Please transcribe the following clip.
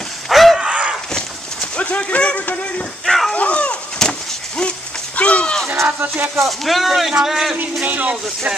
Attacking every Canadian! Generate Canadians.